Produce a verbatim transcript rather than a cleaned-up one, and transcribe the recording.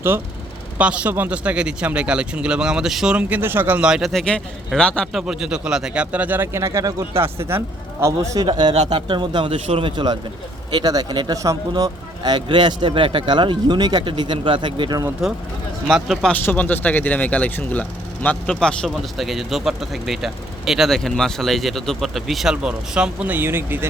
তো পাঁচশো পঞ্চাশ টাকায় দিচ্ছি আমরা এই কালেকশনগুলো। এবং আমাদের শোরুম কিন্তু সকাল নয়টা থেকে রাত আটটা পর্যন্ত খোলা থাকে। আপনারা যারা কেনাকাটা করতে আসতে চান, অবশ্যই রাত আটটার মধ্যে আমাদের শোরুমে চলে আসবেন। এটা দেখেন, এটা সম্পূর্ণ গ্রে টাইপের একটা কালার, ইউনিক একটা ডিজাইন করা থাকবে এটার মধ্যে। মাত্র পাঁচশো পঞ্চাশ টাকায় দিলাম এই কালেকশনগুলো, মাত্র পাঁচশো পঞ্চাশ টাকায়। যে দোপাট্টা থাকবে এটা, এটা দেখেন মাশাআল্লাহ, এই যে এটা দোপাট্টা বিশাল বড়, সম্পূর্ণ ইউনিক ডিজাইন।